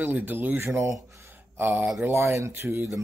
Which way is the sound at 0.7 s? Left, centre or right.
Right.